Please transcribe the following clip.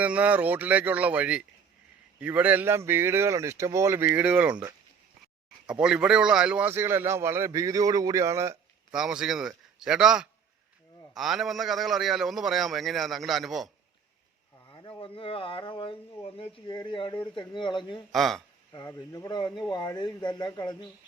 നിന്ന് റോട്ടിലേക്കുള്ള വഴി. ഇവിടെ എല്ലാം വീടുകളുണ്ട്, ഇഷ്ടംപോലെ വീടുകളുണ്ട്. അപ്പോൾ ഇവിടെയുള്ള അയൽവാസികളെല്ലാം വളരെ ഭീതിയോടുകൂടിയാണ് താമസിക്കുന്നത്. ചേട്ടാ, ആന വന്ന കഥകൾ അറിയാലോ, ഒന്ന് പറയാമോ എങ്ങനെയാണ് നിങ്ങളുടെ അനുഭവം? ആന വന്നിച്ച് കയറി അവിടെ ഒരു തെങ്ങ് കളഞ്ഞു. പിന്നെ ഇവിടെ വന്ന് വാഴയും ഇതെല്ലാം കളഞ്ഞു.